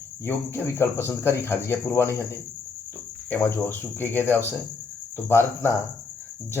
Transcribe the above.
યોગ્ય વિકલ્પ પસંદ કરી ખાલી જગ્યા પૂરવાની હતી. તો એમાં જો શું કઈ રીતે આવશે? તો ભારતના.